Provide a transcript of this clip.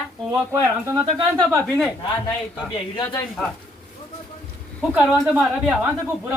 ઓવા કોઈ હેરાન તો નતો કરે ને તાર ભાભીને? ના ના, એ તો બેહી રહ્યો હતો એમ તો. શું કરવાનું તો મારા બે આવવાનું તો.